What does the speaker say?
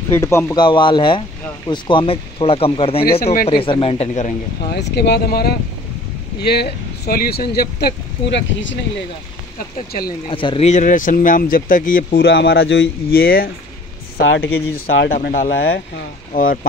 Feed pump का वाल है, उसको हमें थोड़ा कम कर देंगे तो प्रेशर मेंटेन करेंगे। हाँ, इसके बाद हमारा ये सॉल्यूशन जब तक पूरा खींच नहीं लेगा तब तक चलने देंगे। अच्छा, रीजनरेशन में हम जब तक ये पूरा हमारा जो ये 60 kg जो साल्ट आपने डाला है, और